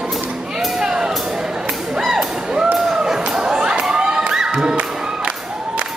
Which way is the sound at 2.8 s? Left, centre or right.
Centre.